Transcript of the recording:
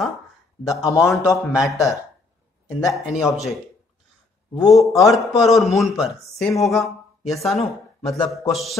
The amount of matter in the any object, वो अर्थ पर और मून पर सेम होगा, यस नो? मतलब क्वेश्चन।